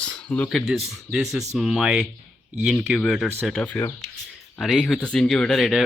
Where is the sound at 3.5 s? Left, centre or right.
Centre.